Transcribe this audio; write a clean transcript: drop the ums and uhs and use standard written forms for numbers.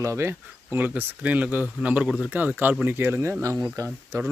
ஃபுல்லாகவே உங்களுக்கு ஸ்க்ரீனில் நம்பர் கொடுத்துருக்கேன், அது கால் பண்ணி கேளுங்க. நான் உங்களுக்கு தொடர்ந்து.